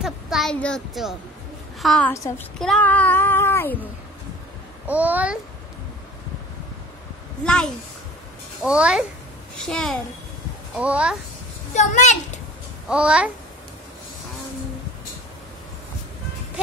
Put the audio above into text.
Subscribe दोस्तों। हाँ, subscribe और लाइक और शेयर और कमेंट और।